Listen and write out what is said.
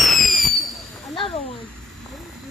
Another one.